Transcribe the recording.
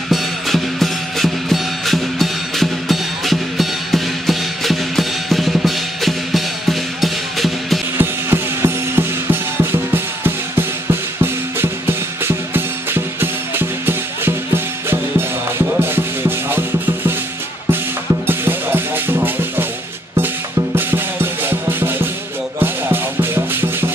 Đây là bài múa lân truyền thống với bài lân hội tụ. Hai nhân vật không thể thiếu được đó là ông địa.